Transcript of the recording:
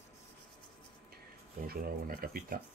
Ponemos una buena capita.